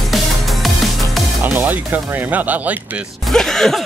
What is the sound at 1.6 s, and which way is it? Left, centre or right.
Speech, right.